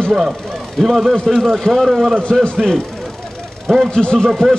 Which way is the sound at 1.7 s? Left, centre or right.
Centre.